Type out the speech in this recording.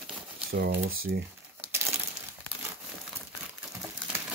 So we'll see.